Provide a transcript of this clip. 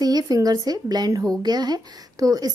ये फिंगर से ब्लेंड हो गया है। तो इस